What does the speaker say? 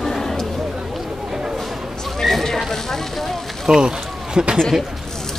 Todo.